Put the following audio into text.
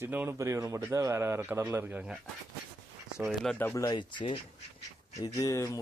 சின்னவனும் பெரியவனும் மட்டும்தான் வேறு வேறு கலரில் இருக்காங்க. ஸோ எல்லாம் டபுள் ஆயிடுச்சு. இது.